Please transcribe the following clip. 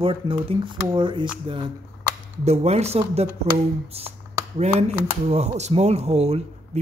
Worth noting for is that the wires of the probes ran into a small hole.